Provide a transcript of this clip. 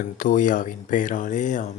தூயாவின் பெயராலே ஆமென்.